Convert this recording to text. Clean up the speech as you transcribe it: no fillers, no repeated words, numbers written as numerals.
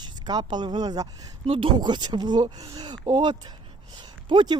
Щось капали в глаза. Ну, довго це було. От. Потім.